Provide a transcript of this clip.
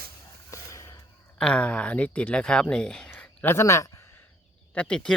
อันนี้ติดแล้วครับนี่ ลักษณะ จะติดที่